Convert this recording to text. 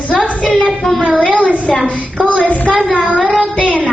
Зовсім не помилилися, коли сказали родина.